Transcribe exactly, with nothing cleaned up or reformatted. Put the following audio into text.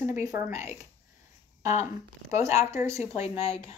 Gonna be for Meg. Um, both actors who played Meg.